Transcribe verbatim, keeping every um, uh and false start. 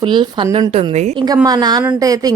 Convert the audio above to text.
Full fun ఉంటుంది. ఇంకా మా నాన్న ఉంటే అయితే.